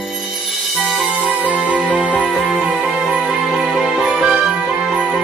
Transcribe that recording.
(no speech)